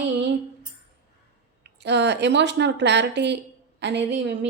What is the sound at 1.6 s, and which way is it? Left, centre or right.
A woman's voice, right.